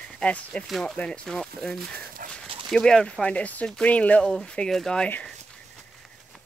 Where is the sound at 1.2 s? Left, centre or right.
Centre; by 4.3 s left.